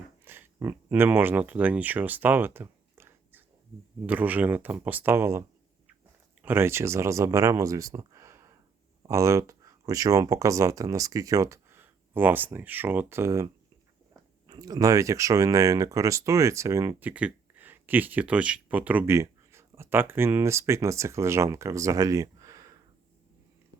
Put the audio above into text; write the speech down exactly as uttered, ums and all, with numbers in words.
Не можна туди нічого ставити. Дружина там поставила речі, зараз заберемо, звісно. Але от хочу вам показати, наскільки от власний, що от е, навіть якщо він нею не користується, він тільки кіхті точить по трубі. А так він не спить на цих лежанках взагалі.